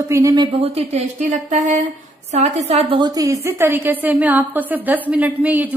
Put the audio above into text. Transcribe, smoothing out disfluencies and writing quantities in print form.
पीने में बहुत ही टेस्टी लगता है। साथ ही साथ बहुत ही इजी तरीके से मैं आपको सिर्फ 10 मिनट में ये।